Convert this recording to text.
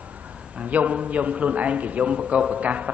យំយំខ្លួនឯងក៏យំ ប្រកបប្រកាស។